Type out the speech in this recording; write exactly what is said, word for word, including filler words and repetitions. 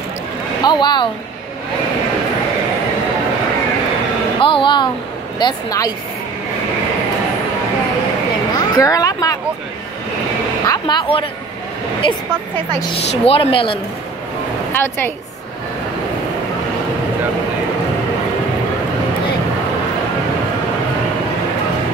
Oh, wow. Oh, wow. That's nice. Girl, I might order. I might order. It's supposed to taste like watermelon. How it tastes? Japanese.